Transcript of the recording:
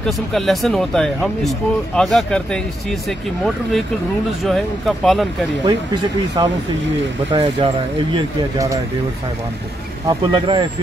किस्म का लेसन होता है। हम इसको आगाह करते हैं इस चीज़ से कि motor vehicle rules जो है उनका पालन करिए। वही पिछले कई सालों से ये बताया जा रहा है, अवेयर किया जा रहा है ड्राइवर साहिबान को, आपको लग रहा है?